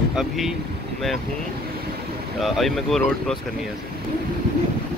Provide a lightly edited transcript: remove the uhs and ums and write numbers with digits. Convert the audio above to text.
अभी मैं हूँ, अभी मेरे को रोड क्रॉस करनी है ऐसे।